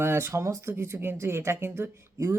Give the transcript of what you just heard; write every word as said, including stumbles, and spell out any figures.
সমস্ত কিছু কিন্তু এটা কিন্তু ইউজ।